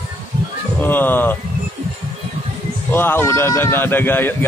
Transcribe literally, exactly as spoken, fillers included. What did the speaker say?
Wah, wah udah ada nggak ada gaya.